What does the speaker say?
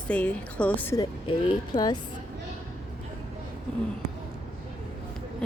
Stay close to the A plus.